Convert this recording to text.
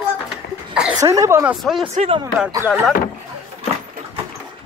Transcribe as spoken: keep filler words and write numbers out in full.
Seni bana sayısıyla mı verdiler lan?